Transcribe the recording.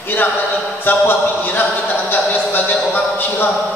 Iraq ni. Siapa pergi Iraq kita anggap dia sebagai orang Syiah.